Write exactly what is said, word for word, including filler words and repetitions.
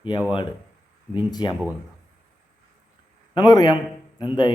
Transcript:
ഈ award win ചെയ്യാൻ പോകുന്നത്. നമുക്കറിയാം, എന്തായാലും.